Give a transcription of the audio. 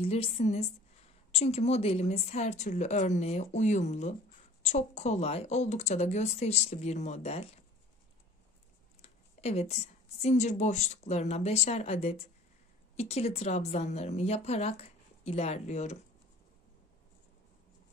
Bilirsiniz. Çünkü modelimiz her türlü örneğe uyumlu, çok kolay, oldukça da gösterişli bir model. Evet, zincir boşluklarına beşer adet ikili trabzanlarımı yaparak ilerliyorum.